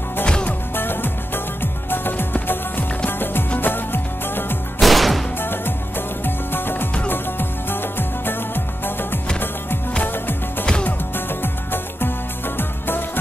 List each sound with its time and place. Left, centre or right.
0.2 s music: left
0.7 s music: left
4.7 s music: centre
5.4 s music: left
11.1 s music: left